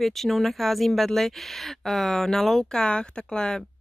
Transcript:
Většinou nacházím bedly na loukách, takhle.